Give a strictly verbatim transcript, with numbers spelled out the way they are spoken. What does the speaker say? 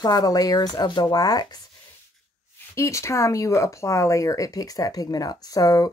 Apply the layers of the wax. Each time you apply a layer, it picks that pigment up. So